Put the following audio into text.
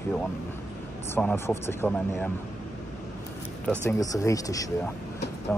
Hier unten. 250 Gramm NEM. Das Ding ist richtig schwer. Wenn